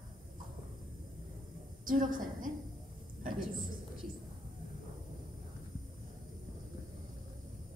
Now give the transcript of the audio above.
16歳だね。はい。 Yes.